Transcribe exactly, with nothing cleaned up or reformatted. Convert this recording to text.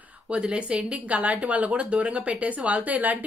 వదిలేసేయండి. ఇంకా అలాంటి వాళ్ళు కూడా దూరంగా పెట్టేసి వాళ్ళతో ఇలాంటి.